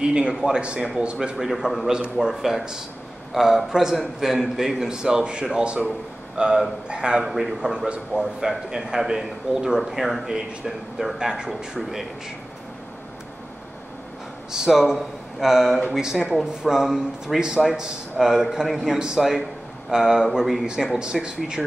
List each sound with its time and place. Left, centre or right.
0.0 s speech: centre
1.3 s a man's voice: centre
7.2 s a man's voice: centre
14.5 s a man's voice: centre